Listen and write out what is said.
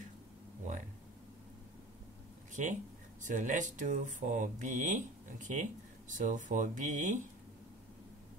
1. Okay, so let's do for B. Okay, so for B,